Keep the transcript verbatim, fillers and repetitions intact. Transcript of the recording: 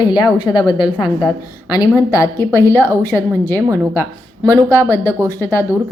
पहिल्या औषधाबद्दल सांगतात आणि म्हणतात की पहिलं औषध म्हणजे मनुका. मनुका बद्धकोष्ठता दूर.